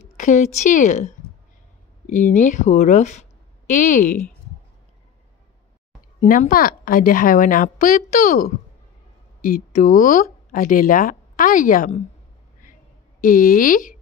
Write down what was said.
Kecil. Ini huruf A. Nampak ada haiwan apa tu? Itu adalah ayam. A.